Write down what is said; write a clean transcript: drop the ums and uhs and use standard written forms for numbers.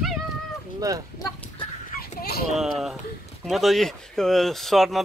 ल। म त यी सर्टमा।